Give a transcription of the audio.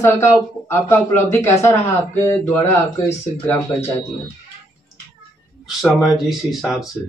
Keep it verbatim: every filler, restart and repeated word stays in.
साल का आपका उपलब्धि कैसा रहा आपके द्वारा आपके इस ग्राम पंचायत में? उस समय जिस हिसाब से।